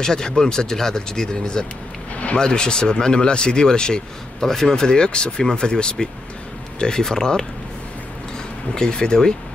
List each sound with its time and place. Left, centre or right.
0.0 s speech: centre
8.7 s speech: centre